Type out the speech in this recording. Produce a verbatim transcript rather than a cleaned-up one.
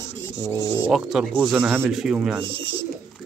وأكتر جوز أنا هامل فيهم يعني.